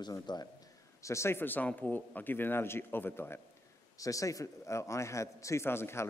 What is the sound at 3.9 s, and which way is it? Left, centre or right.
A man's voice, left.